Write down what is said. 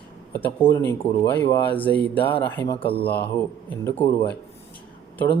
தகூலு நீ கூறுவாய், வா ஜைதா ரஹிமகல்லாஹு என்று கூறுவாய். தொடர்ந்து.